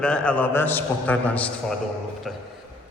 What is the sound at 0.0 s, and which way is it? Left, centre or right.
A man's voice, centre.